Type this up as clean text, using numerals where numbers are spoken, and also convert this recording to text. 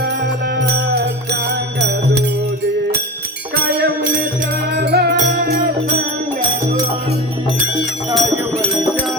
सांगा जोगी, काय त्याला सांगा जोगी, काय.